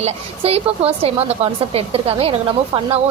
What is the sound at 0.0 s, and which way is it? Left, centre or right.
A woman's voice, right.